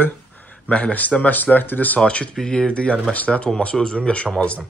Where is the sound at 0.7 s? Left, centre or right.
Left.